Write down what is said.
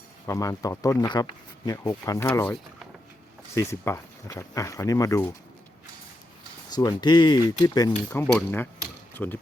ประมาณต่อต้นนะครับเนี่ย6,540 บาทนะครับอ่ะคราวนี้มาดู ส่วนที่เป็นข้างบนนะ ส่วนที่